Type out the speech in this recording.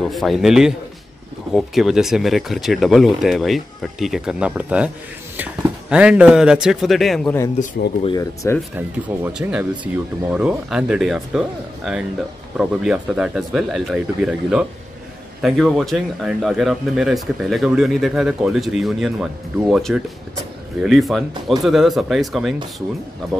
तो finally hope की वजह से मेरे खर्चे डबल होते हैं भाई, पर ठीक है, करना पड़ता है। And that's it for the day. I'm gonna end this vlog over here itself. Thank you for watching. I will see you tomorrow and the day after, and probably after that as well. I'll try to be regular. Thank you for watching. And अगर आपने मेरा इसके पहले का video नहीं देखा है, the college reunion one, do watch it. It's really fun. Also, there's a surprise coming soon about.